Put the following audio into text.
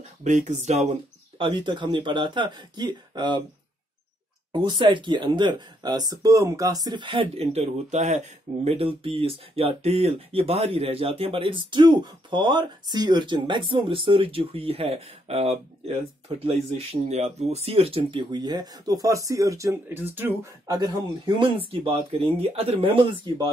Breaks down. अभी तक हमने पढ़ा था कि oocyte के अंदर स्पर्म का सिर्फ हेड एंटर होता है, मिडल पीस या टेल ये बाहर ही रह जाते हैं। But it's true for sea urchin. Maximum research जो हुई है फर्टिलाइजेशन या वो सी अर्चन पे हुई है, तो for sea urchin it is true. अगर हम ह्यूमंस की बात करेंगे, अदर मैमल्स की बात।